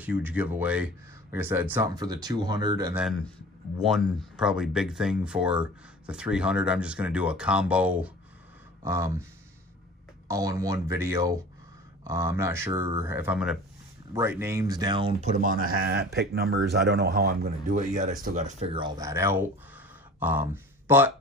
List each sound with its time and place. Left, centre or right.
0.0 s speech: centre
3.8 s speech: centre